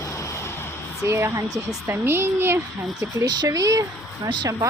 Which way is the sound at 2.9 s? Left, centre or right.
Right.